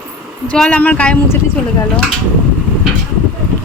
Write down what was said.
জল আমার গায়ে মুছেতে চলে গেল।